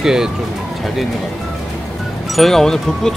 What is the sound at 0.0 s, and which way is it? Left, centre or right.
Speech, centre.